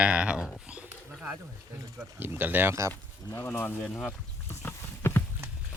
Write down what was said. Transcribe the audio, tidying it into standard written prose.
ว อิ่มกันแล้วครับ แล้วก็นอนเวียนครับ